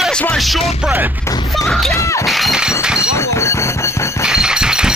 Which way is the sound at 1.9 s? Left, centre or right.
Centre.